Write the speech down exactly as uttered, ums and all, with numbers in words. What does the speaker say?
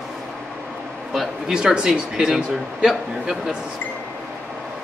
But if you start seeing pitting, Sensor? Here? Yep, yep, that's the